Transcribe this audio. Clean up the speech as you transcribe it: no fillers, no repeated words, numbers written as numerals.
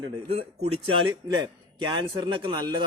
ഇത് കുടിച്ചാൽ അല്ലേ ക്യാൻസറിനൊക്കെ നല്ലതാണ്.